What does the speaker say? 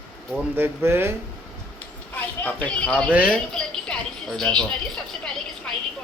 Phone দেখবে, হাতে খাবে। ওই দেখো।